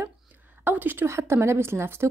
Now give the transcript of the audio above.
أو تشتروا حتى ملابس لنفسكم.